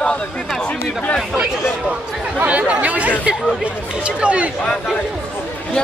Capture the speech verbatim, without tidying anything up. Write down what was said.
Nie musisz.